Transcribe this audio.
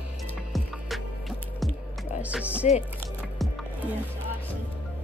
This is sick. Yeah. Awesome.